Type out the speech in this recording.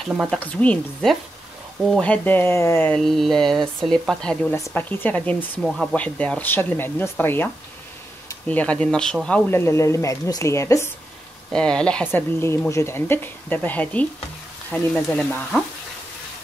المذاق زوين بزاف. وهاد les pâtes هادي ولا سباكيتي غادي نسموها بواحد الرشه د المعدنوس طرية اللي غادي نرشوها، ولا المعدنوس اليابس على حسب اللي موجود عندك. دابا هادي هاني مازال معاها.